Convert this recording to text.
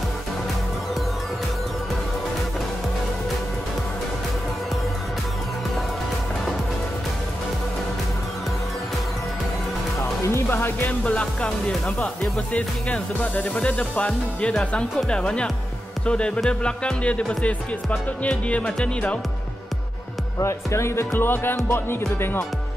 Ini bahagian belakang dia, nampak? Dia bersih sikit kan, sebab daripada depan dia dah sangkut dah banyak. So daripada belakang dia bersih sikit. Sepatutnya dia macam ni tau. Alright, sekarang kita keluarkan board ni, kita tengok.